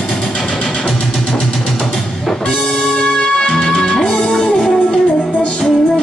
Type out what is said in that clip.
あなたいなかった私は。